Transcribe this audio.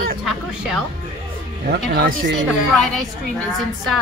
Taco shell. Yep, and obviously the fried ice cream is inside.